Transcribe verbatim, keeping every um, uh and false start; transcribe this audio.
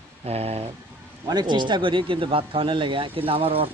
আহ, অনেক চেষ্টা করি কিন্তু ভাত খাওয়ানোর লেগে, কিন্তু আমার অর্থ।